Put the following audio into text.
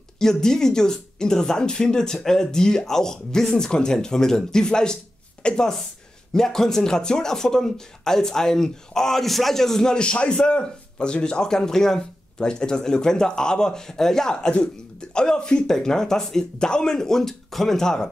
ihr die Videos interessant findet, die auch Wissenscontent vermitteln, die vielleicht etwas mehr Konzentration erfordern als ein "Oh, die Fleischesser sind alle scheiße", was ich natürlich auch gerne bringe, vielleicht etwas eloquenter, aber ja, also euer Feedback, ne, das ist Daumen und Kommentare.